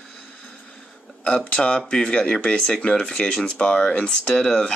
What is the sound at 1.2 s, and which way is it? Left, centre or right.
Speech, left.